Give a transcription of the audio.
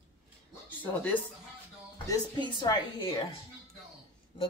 So this piece right here.